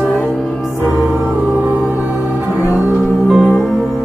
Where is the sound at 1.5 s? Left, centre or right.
Right.